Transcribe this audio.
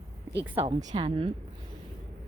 อีกสองชั้น